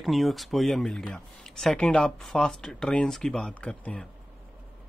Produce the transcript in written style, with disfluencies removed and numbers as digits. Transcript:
New exposure मिल गया। Second, आप fast trains की बात करते हैं।